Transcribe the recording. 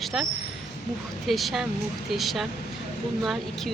Muhteşem muhteşem. Bunlar 200.